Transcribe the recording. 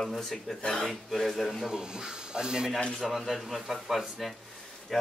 Sekreterliği görevlerinde bulunmuş. Annemin aynı zamanda Cumhuriyet Halk Partisi'ne